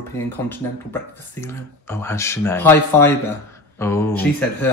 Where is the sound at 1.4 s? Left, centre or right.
Centre.